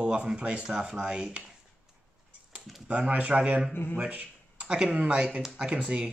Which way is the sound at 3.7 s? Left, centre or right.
Left.